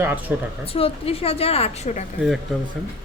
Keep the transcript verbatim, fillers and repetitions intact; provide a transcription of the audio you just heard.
আটশো টাকা। ছত্রিশ হাজার আটশো টাকা। এই একটা দেখেন।